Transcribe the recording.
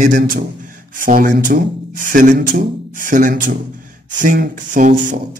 Into, fall into, fell into, fell into, think, thought, thought.